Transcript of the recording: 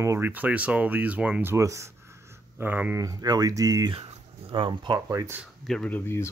We'll replace all these ones with LED pot lights. Get rid of these.